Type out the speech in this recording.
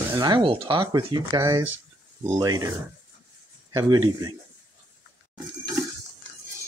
And I will talk with you guys later. Have a good evening.